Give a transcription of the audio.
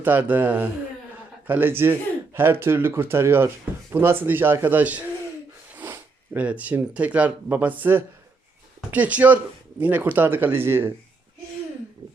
Kurtardı. Kaleci her türlü kurtarıyor. Bu nasıl iş arkadaş? Evet, şimdi tekrar babası geçiyor. Yine kurtardı kaleci.